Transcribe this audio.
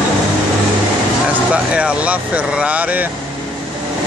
Esta é a LaFerrari.